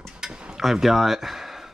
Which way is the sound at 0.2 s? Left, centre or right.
Right.